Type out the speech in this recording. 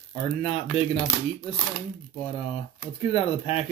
are not big enough to eat this thing, but let's get it out of the package.